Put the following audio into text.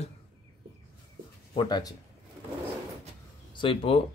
போட்டாச்சு. ஸோ இப்போது